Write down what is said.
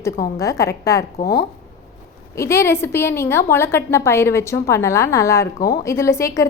சேர்த்துக்கோங்க, கரெக்டாக இருக்கும். இதே ரெசிபியை நீங்கள் முளைக்கட்டின பயிர் வச்சும் பண்ணலாம், நல்லாயிருக்கும். இதில் சேர்க்குற.